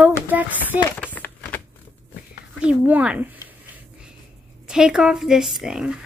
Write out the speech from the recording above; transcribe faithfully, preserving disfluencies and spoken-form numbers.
Oh, that's six. Okay, one. Take off this thing.